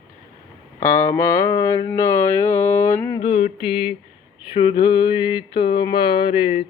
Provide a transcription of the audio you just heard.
আমার নয়ন দুটি শুধুই তোমারে।